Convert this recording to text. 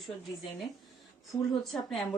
ডিজাইনে ফুল হচ্ছে আপনি।